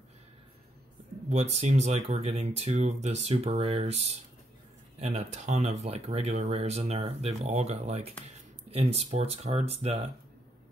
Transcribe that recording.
What seems like we're getting two of the super rares and a ton of like regular rares in there. They've all got like in sports cards that.